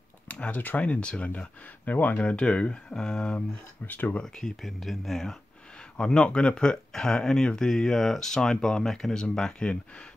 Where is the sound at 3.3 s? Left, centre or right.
Left.